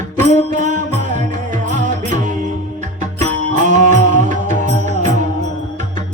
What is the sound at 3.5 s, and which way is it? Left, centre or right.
Music, right.